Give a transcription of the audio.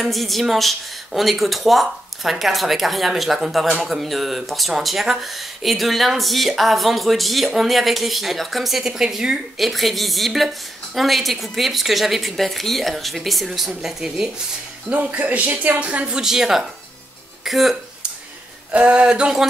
Samedi, dimanche, on n'est que 3. Enfin 4 avec Aria, mais je la compte pas vraiment comme une portion entière. Et de lundi à vendredi, on est avec les filles. Alors comme c'était prévu et prévisible, on a été coupé puisque j'avais plus de batterie. Alors je vais baisser le son de la télé. Donc j'étais en train de vous dire que donc on